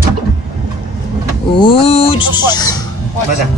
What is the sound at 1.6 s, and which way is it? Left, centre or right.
Speech, centre.